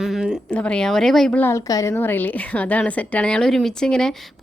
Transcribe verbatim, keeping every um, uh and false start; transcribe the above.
എന്താ പറയുക, ഒരേ വൈബുള്ള ആൾക്കാരെന്ന് പറയില്ലേ, അതാണ് സെറ്റാണ്. ഞങ്ങൾ ഒരുമിച്ച് ഇങ്ങനെ.